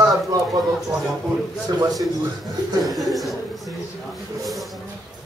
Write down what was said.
Pas dans ton épaule, c'est moi, c'est nous.